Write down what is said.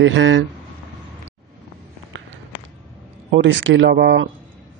हैं। और इसके अलावा।